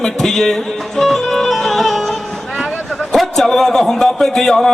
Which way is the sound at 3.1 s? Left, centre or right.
Centre.